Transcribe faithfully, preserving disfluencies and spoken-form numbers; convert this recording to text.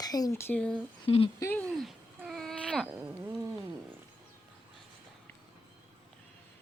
Thank you.